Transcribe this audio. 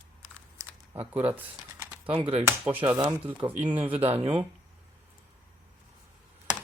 Akurat tą grę już posiadam, tylko w innym wydaniu.